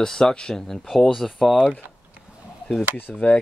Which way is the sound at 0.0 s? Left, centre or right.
Centre.